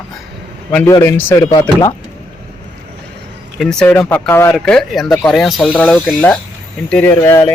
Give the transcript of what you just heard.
வண்டியோட இன்சைடு பார்த்துக்கலாம். இன்சைடும் பக்காவாக இருக்குது. எந்த குறையும் சொல்கிற அளவுக்கு இல்லை. இன்டீரியர் வேலையும்.